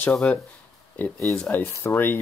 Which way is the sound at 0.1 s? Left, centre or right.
Centre.